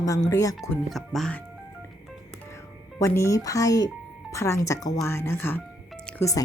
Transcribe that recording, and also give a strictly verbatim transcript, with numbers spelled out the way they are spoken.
ำลังเรียกคุณกลับบ้าน วันนี้ไพ่พลังจักรวาลนะคะ คือแสง